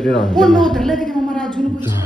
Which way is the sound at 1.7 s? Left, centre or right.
Centre.